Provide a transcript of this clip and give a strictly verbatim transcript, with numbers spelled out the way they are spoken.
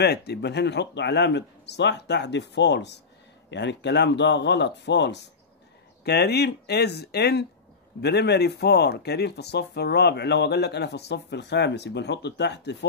يبقى هنا نحط علامة صح تحت false، يعني الكلام ده غلط، false. كريم is in primary four، كريم في الصف الرابع. لو قال لك أنا في الصف الخامس يبقى نحط تحت.